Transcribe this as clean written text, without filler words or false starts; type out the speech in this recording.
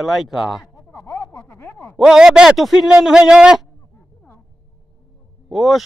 Lá e cá. Ô, Beto, o filho não vem não, é? Oxe.